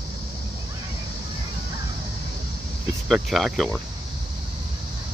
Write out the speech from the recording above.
It's spectacular.